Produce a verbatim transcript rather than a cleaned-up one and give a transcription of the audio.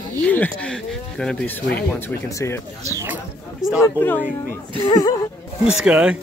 It's gonna be sweet once we can see it. Stop bullying me. This guy.